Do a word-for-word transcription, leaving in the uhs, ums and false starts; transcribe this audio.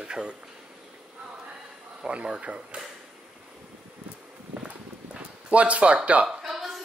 Coat. One more coat. What's fucked up?